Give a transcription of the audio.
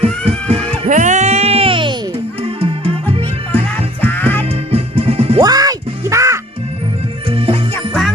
เฮ้ย ว้ายอีบ้า ฉันอยากฟัง